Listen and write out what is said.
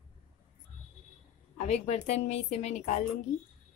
अब एक बर्तन में इसे मैं निकाल लूँगी।